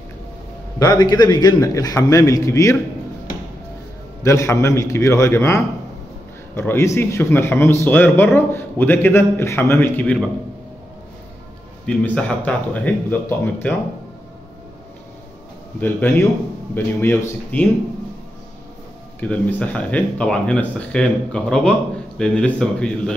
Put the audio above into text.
بعد كده بيجي لنا الحمام الكبير. ده الحمام الكبير اهو يا جماعة الرئيسي. شفنا الحمام الصغير بره، وده كده الحمام الكبير بقى. دي المساحة بتاعته اهي، وده الطقم بتاعه. ده البانيو، بانيو 160 كده المساحة اهي. طبعا هنا السخان كهرباء لأن لسه ما فيش.